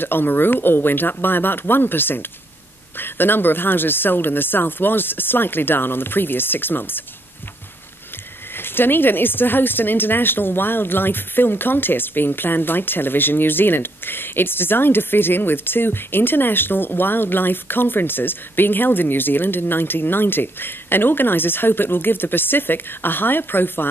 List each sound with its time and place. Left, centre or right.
0.0 s speech: left
8.5 s speech: left